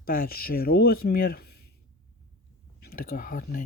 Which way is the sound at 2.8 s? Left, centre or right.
Left.